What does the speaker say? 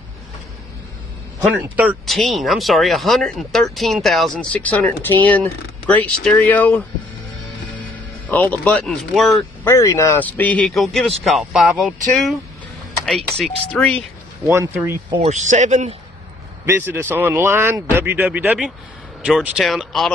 113, I'm sorry, 113,610. Great stereo. All the buttons work. Very nice vehicle. Give us a call, 502-863-1347. Visit us online, www.georgetownauto.